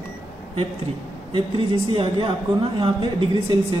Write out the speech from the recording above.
F3 जैसे ही आ गया आपको ना यहाँ पे डिग्री सेल्सियस।